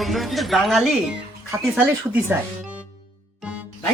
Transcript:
কিন্তু বাঙালি খাতি চালে সুতি চায়।